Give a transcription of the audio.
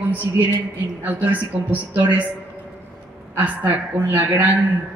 Coincidir en autores y compositores hasta con la gran